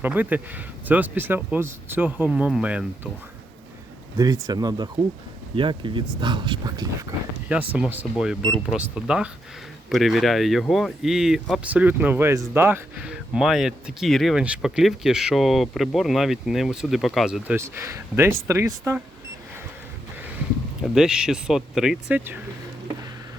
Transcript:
Робити, це ось після ось цього моменту. Дивіться, на даху, як відстала шпаклівка. Я само собою беру просто дах, перевіряю його, і абсолютно весь дах має такий рівень шпаклівки, що прибор навіть не усюди показує. Тобто десь 300, десь 630.